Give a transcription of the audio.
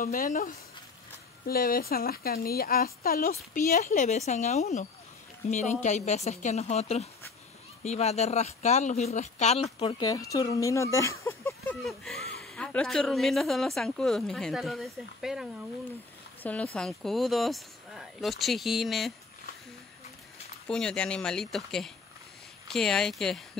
Menos le besan las canillas, hasta los pies le besan a uno. Miren que hay veces que nosotros iba de rascarlos y rascarlos porque los churruminos de... Sí, los churruminos son los zancudos, mi gente. Hasta lo desesperan a uno. Son los zancudos, los chijines, puños de animalitos que hay que...